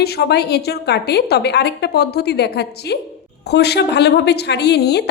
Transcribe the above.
সবাই এঁচোড় কাটে, তবে আরেকটা পদ্ধতি দেখাচ্ছি। খোসা ভালোভাবে ছাড়িয়ে নিয়ে।